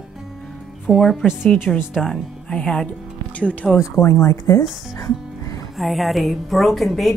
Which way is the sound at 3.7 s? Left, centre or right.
Left.